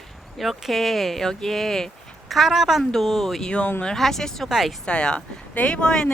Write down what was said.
이렇게 여기에 카라반도 이용을 하실 수가 있어요. 네이버에는.